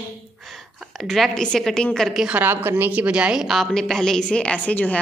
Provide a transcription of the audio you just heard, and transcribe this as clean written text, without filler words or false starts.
Direct इसे cutting करके ख़राब करने की बजाय आपने पहले इसे ऐसे जो है।